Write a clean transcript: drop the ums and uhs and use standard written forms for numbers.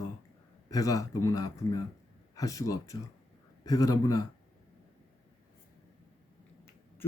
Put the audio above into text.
배가 너무나 아프면 할 수가 없죠. 배가 너무나.